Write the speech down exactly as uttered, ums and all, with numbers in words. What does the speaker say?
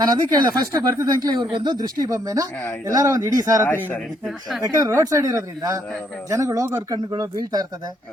ನಾನು ಅದಕ್ಕೆ ಹೇಳ ಫಸ್ಟ್ ಬರ್ತಿದ್ದಂಕ್ಲೆ ಇವ್ರಿಗೊಂದು ದೃಷ್ಟಿ ಬೊಮ್ಮೆನ ಎಲ್ಲಾರ ಒಂದು ಇಡೀ ಸಾರ ಅಂತ ಹೇಳಿದ್ದೀನಿ. ಯಾಕಂದ್ರೆ ರೋಡ್ ಸೈಡ್ ಇರೋದ್ರಿಂದ ಜನಗಳು ಹೋಗೋರ್ ಕಣ್ಣುಗಳು ಬೀಳ್ತಾ ಇರ್ತದೆ.